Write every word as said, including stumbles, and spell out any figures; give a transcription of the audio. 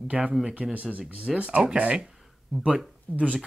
Gavin McInnes' existence. Okay. But there's a